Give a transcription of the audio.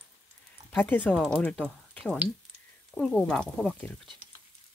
밭에서 오늘 또 캐온 꿀고구마하고 호박지를 붙입니다.